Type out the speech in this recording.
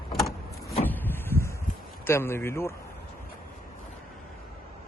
Темний велюр.